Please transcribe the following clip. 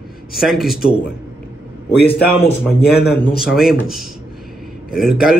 San Cristóbal. Hoy estamos, mañana no sabemos. El alcalde.